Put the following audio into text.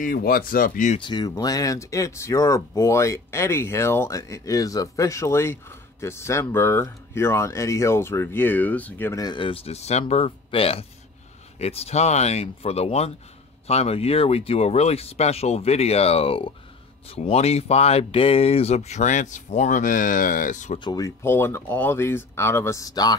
What's up, YouTube land? It's your boy Eddie Hill, and it is officially December here on Eddie Hill's Reviews. Given it is December 5th, it's time for the one time of year we do a really special video, 25 Days of Transformimus, which will be pulling all these out of a stocking.